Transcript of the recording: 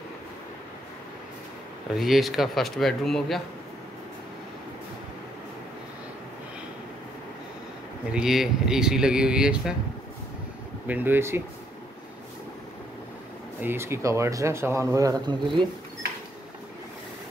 और ये इसका फर्स्ट बेडरूम हो गया। और ये एसी लगी हुई है इसमें, विंडो एसी। ये इसकी कवर्ड्स हैं सामान वगैरह रखने के लिए।